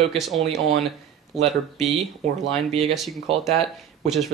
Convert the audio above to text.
Focus only on letter B, or line B, I guess you can call it that, which is for